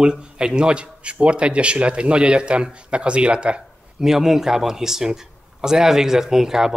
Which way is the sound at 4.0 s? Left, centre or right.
Centre.